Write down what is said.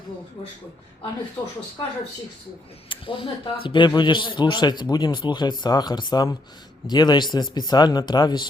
Важко. А ніхто що скаже, всіх слухає. Одне так. Теперь будешь друге так. слушать, будем слушать сахар, сам делаешь специально, травишь.